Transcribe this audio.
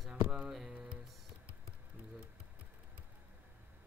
Example is.